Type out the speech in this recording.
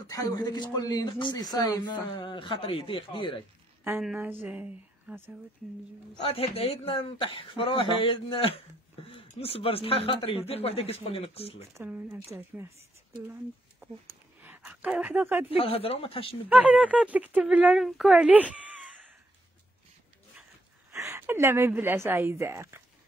تحال وحده كي تقول لي نقص لي صاي ما خاطري يضيق direct. أنا جاي غزوات نجوز. تحب عيدنا نطحك في روحي، عيدنا نصبر شحال خاطري يضيق، وحده كي تقول لي نقص لك. أكثر من امثالك، ميرسي. تبلع حقا وحده قالت لك الهضرة وما تحش من وحده قالت لك تبلع نمكو عليك. لا ما يبلعش، راه يزعق.